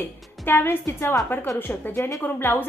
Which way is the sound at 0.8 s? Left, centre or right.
Left.